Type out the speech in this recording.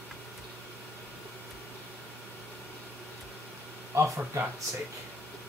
Oh, for God's sake.